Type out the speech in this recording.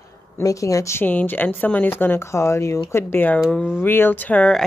Making a change, and someone is going to call you. Could be a realtor.